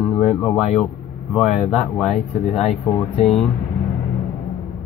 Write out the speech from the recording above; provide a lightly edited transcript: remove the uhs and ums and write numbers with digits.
Worked my way up via that way to the A14.